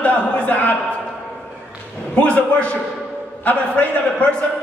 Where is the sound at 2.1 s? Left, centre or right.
Left.